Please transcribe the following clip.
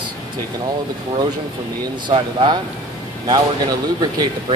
Taking all of the corrosion from the inside of that. Now we're going to lubricate the brake.